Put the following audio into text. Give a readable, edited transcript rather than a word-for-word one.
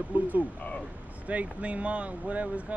Bluetooth. Steak Flimon, whatever it's called.